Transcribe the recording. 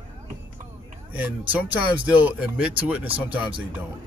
And sometimes they'll admit to it and sometimes they don't.